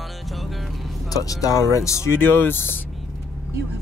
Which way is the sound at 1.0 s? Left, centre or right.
Left.